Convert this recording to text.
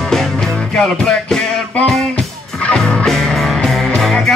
Got a black cat bone. I got